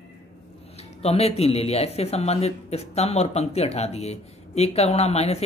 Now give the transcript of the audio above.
तो हमने 3 ले लिया, इससे संबंधित स्तंभ और पंक्ति हटा दिए। 1 का गुणा -1।